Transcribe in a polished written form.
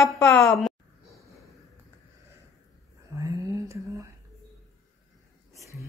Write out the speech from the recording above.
Appa. Shri.